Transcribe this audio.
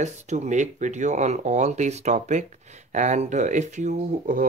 To make video on all these topic, and if you